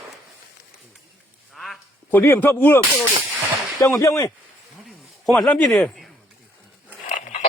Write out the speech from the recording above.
ဟိုဒီမထွက်ဘူးလို့ပြန်ဝင်ပြန်ဝင်ဟိုမှာလှမ်းပစ်နေ။